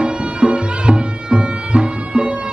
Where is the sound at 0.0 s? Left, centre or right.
Right.